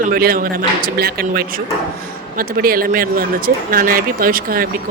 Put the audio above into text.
நம்ம வெளியில் வாங்குற மாதிரி இருந்துச்சு. Black and white shoe. மற்றபடி எல்லாமே அதுவாக இருந்துச்சு. நான் எப்படி பவிஷ்கா எப்படி.